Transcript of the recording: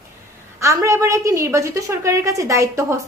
আমরা এবার একটি নির্বাচিত সরকারের কাছে দায়িত্ব।